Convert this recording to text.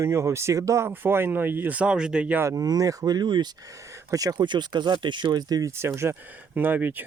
У нього завжди файно і завжди я не хвилююсь. Хоча хочу сказати, що ось дивіться, вже навіть.